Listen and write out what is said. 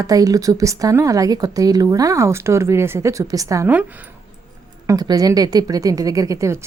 పాత ఇల్లు చూపిస్తాను, అలాగే కొత్త ఇల్లు కూడా house tour videos అయితే చూపిస్తాను. ఇంకా ప్రజెంట్ అయితే ఇప్పుడైతే ఇంటి దగ్గరికి అయితే వచ్చాను.